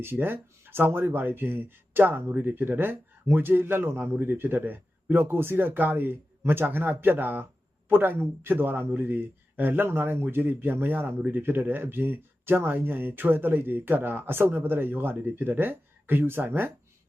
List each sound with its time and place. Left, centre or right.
0.0 s speech: right